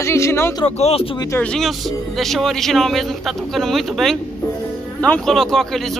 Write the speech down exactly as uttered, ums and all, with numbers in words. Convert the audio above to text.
A gente não trocou os tweeterzinhos, deixou o original mesmo, que tá tocando muito bem. Não colocou aqueles